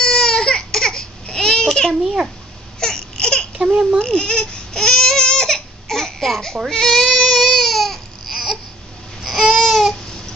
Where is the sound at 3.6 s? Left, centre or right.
Centre.